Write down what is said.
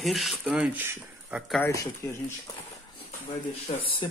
Restante, a caixa que a gente vai deixar.